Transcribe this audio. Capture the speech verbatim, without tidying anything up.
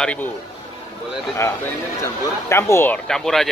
ribu. Boleh di, Ah. pengennya dicampur? Campur, campur aja.